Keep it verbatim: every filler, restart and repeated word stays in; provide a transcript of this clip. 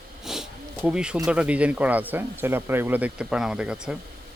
খুবই সুন্দর একটা ডিজাইন করা আছে, চাইলে আপনারা এগুলো দেখতে পারেন আমাদের কাছে।